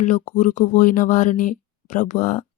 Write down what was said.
కూరుకుపోయిన వారిని ప్రభువా.